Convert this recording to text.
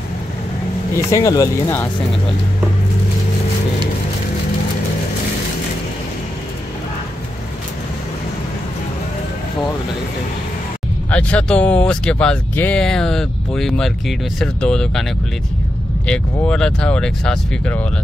ये सिंगल वाली है ना? हाँ सिंगल वाली। अच्छा तो उसके पास गए हैं, पूरी मार्केट में सिर्फ दो दुकानें खुली थी, एक वो वाला था और एक साथ स्पीकर वाला।